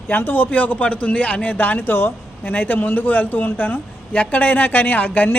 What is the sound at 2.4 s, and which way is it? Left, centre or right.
A man's voice, left.